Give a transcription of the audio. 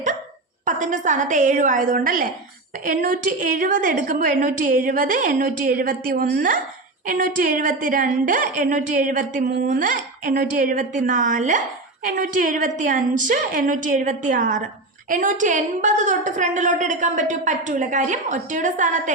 10-ന്റെ സ്ഥാനത്ത് 7 ആയതുകൊണ്ടല്ലേ. 870 എടുക്കുമ്പോൾ 870, 871, 872, 873, 874, 875, 876. 880 തൊട്ട് ഫ്രണ്ടിലോട്ട് എടുക്കാൻ പറ്റൂല. കാര്യം ഒറ്റയുടെ സ്ഥാനത്ത്.